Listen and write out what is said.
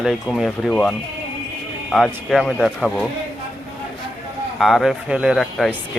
আলাইকুম এভরিওয়ান, আজকে আমি দেখাবো আরএফএল এর একটা।